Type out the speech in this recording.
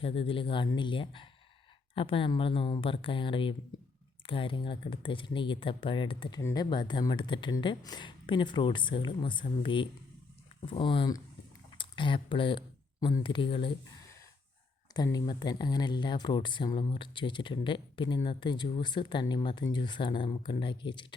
അത് ഇതിൽ കാണുന്നില്ല. അപ്പോൾ നമ്മൾ നോമ്പുറക്കാൻ ഞങ്ങളുടെ കാര്യങ്ങളൊക്കെ എടുത്ത് വെച്ചിട്ടുണ്ട്. ഈത്തപ്പഴം എടുത്തിട്ടുണ്ട്, ബദാം എടുത്തിട്ടുണ്ട്, പിന്നെ ഫ്രൂട്ട്സുകൾ മുസമ്പി, ആപ്പിള്, മുന്തിരികൾ, തണ്ണിമത്തൻ, അങ്ങനെ എല്ലാ ഫ്രൂട്ട്സും നമ്മൾ മുറിച്ച് വെച്ചിട്ടുണ്ട്. പിന്നെ ഇന്നത്തെ ജ്യൂസ് തണ്ണിമത്തൻ ജ്യൂസാണ് നമുക്ക് ഉണ്ടാക്കി വെച്ചിട്ടുള്ളത്.